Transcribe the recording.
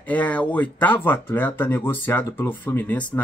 É o oitavo atleta negociado pelo Fluminense na